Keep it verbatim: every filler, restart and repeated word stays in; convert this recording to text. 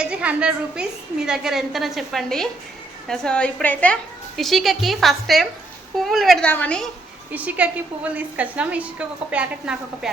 KG hundred rupees. మీ దగ్గర ఎంతనో చెప్పండి. సో ఇప్పుడైతే ఇషికకి ఫస్ట్ టైం పువ్వులు పెడదామని ఇషికకి పువ్వులు తీసుకొచ్చినాం. ఇషికకు ఒక ప్యాకెట్, నాకు ఒక ప్యాకెట్.